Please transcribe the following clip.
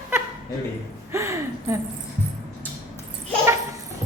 எப்படி?